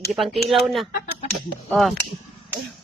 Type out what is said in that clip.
Gipangkilaw na. Oh.